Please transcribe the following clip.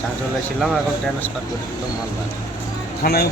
চাঁচলে ছিলাম, এখন ট্রান্সফার করে দিল মালদা। থানায়।